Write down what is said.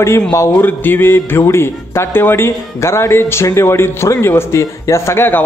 माहूर, दिवे, भिवडी, ताटेवाडी, गराडे, झेंडेवाडी, झुरंगे वस्ती या सगळ्या गावात.